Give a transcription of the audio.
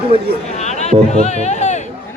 Okay.